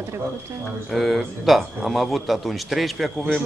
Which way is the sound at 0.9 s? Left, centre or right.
Centre.